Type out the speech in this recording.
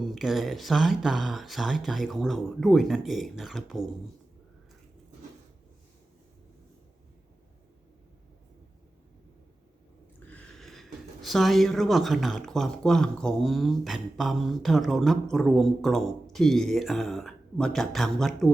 แก่สายตาสายใจของเราด้วยนั่นเองนะครับผม ไซส์หรือว่าขนาดความกว้างของแผ่นปั๊มถ้าเรานับรวมกรอบที่มาจากทางวัดด้